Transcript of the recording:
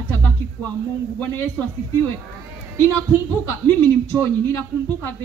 Atabaki kwa Mungu. Bwana Yesu asifiwe. Ninakumbuka mimi ni mchonyi, ninakumbuka.